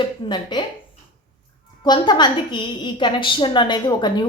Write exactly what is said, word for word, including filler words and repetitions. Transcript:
చెప్తుందంటే, కొంతమందికి ఈ కనెక్షన్ అనేది ఒక న్యూ.